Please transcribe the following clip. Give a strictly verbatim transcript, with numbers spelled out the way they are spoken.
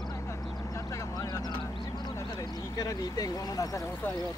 やったがもあれだから、自分の中でにからにてんごの中で抑えよう。